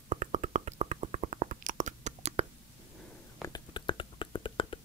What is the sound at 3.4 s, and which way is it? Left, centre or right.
Whispering, centre.